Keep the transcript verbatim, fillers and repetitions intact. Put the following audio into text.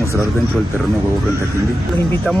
Mostrar dentro del terreno de juego frente a Quindío. Los invitamos.